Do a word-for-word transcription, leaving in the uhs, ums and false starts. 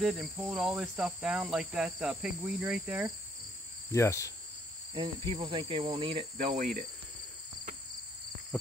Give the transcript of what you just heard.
And pulled all this stuff down, like that uh, pigweed right there. Yes. And people think they won't eat it. They'll eat it.